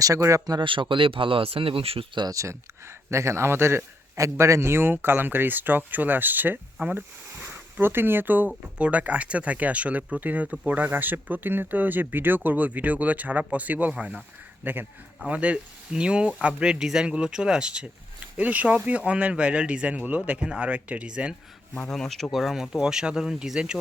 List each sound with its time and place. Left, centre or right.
0.0 s a man's voice: right
2.2 s speech: right
4.2 s a man's voice: right
4.7 s speech: right
14.6 s speech: right
15.2 s speech: right
18.3 s speech: right
21.8 s speech: centre